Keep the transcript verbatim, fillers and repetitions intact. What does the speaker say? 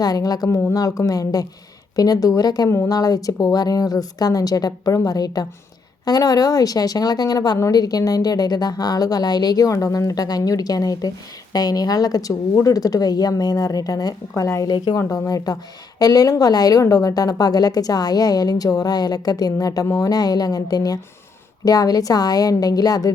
കാര്യങ്ങളൊക്കെ മൂന്നാൾക്കും വേണ്ടേ. പിന്നെ ദൂരമൊക്കെ മൂന്നാളെ വെച്ച് പോകാൻ റിസ്ക്കാന്ന് ചേട്ടാ എപ്പോഴും പറയും കേട്ടോ. അങ്ങനെ ഓരോ വിശേഷങ്ങളൊക്കെ ഇങ്ങനെ പറഞ്ഞുകൊണ്ടിരിക്കുന്നതിന്റെ ഇടയിൽ ഇതാ ആൾ കൊലായിലേക്ക് കൊണ്ടുവന്നിട്ടുണ്ട് കേട്ടോ കഞ്ഞി കുടിക്കാനായിട്ട്. ഡൈനിങ് ഹാളിലൊക്കെ ചൂടെടുത്തിട്ട് വയ്യ അമ്മേന്ന് പറഞ്ഞിട്ടാണ് കൊലായിലേക്ക് കൊണ്ടുവന്നത് കേട്ടോ. എല്ലാവരും കൊലായിൽ കൊണ്ടുവന്നിട്ടാണ് പകലൊക്കെ ചായ ആയാലും ചോറായാലൊക്കെ തിന്ന് കേട്ടോ. മോനായാലും അങ്ങനെ തന്നെയാണ്. രാവിലെ ചായ ഉണ്ടെങ്കിൽ അത്.